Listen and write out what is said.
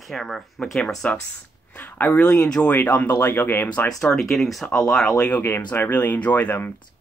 My camera sucks. I really enjoyed the LEGO games. I started getting a lot of LEGO games, and I really enjoy them.